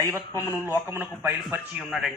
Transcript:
దైవత్వమును లోకమునకు బయలుపరిచి ఉన్నాడండి.